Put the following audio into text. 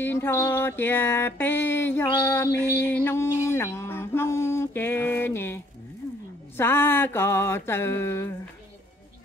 Thọ tia bê yo mi nông nằng mông chê nè xa cò từ.